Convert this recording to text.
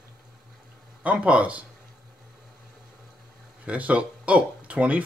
Unpause. Okay, so, oh, 20,